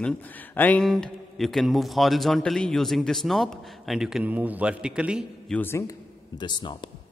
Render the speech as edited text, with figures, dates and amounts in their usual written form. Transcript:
And you can move horizontally using this knob, and you can move vertically using this knob.